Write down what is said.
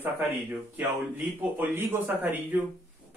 Sacarídeo, que é o lipo-oligosacarídeo.